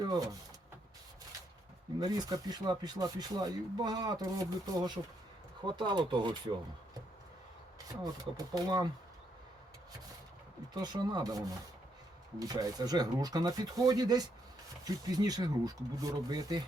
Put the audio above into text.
І нарізка пішла, пішла, пішла. І багато роблю того, щоб хватало того всього. А от тако пополам. І то, що треба воно. Получається, вже грушка на підході десь. Чуть пізніше грушку буду робити.